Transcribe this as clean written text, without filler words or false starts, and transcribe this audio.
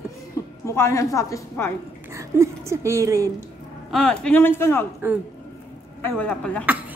Mukha niyang satisfied. Sahirin. Ah, tingnan mo yung tunog. Ay, wala pala.